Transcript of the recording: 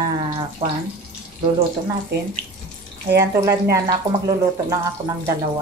Luluto natin. Ayan, tulad niyan, ako magluluto lang ako ng dalawa.